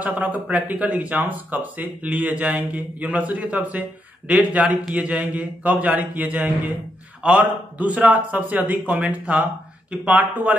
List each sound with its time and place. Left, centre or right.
0.0 s a man's voice: right